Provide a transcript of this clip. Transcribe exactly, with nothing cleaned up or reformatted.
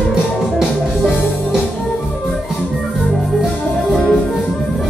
(no speech)